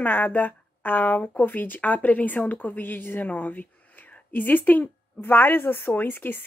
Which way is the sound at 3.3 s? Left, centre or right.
Left.